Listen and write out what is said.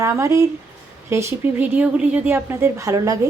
আমার এই রেসিপি ভিডিওগুলি যদি আপনাদের ভালো লাগে।